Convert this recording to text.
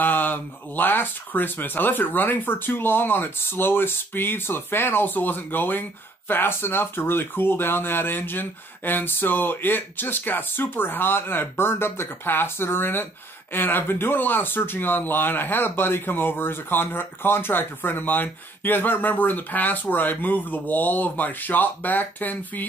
Last Christmas, I left it running for too long on its slowest speed, so the fan also wasn't going fast enough to really cool down that engine. And so it just got super hot and I burned up the capacitor in it. And I've been doing a lot of searching online. I had a buddy come over as a contractor friend of mine. You guys might remember in the past where I moved the wall of my shop back 10 feet.